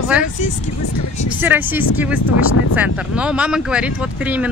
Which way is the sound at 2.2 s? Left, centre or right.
Left.